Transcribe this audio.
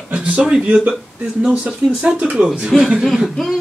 Sorry, viewers, but there's no such thing as Santa Claus.